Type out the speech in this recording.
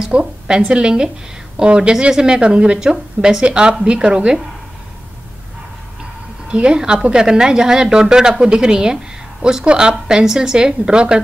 इसको पेंसिल लेंगे और जैसे जैसे मैं करूँगी बच्चों वैसे आप भी करोगे, ठीक है। आपको क्या करना है, जहाँ जहाँ डॉट डॉट आपको दिख रही है उसको आप पेंसिल से ड्रॉ।